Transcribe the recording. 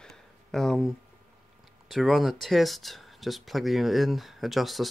To run a test, just plug the unit in, adjust the